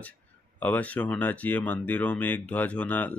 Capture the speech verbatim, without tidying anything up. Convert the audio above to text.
अवश्य होना चाहिए। मंदिरों में एक ध्वज होना।